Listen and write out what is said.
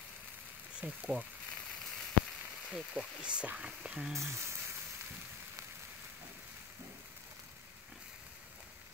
ไส้กรอก ไส้กรอกอีสานค่ะ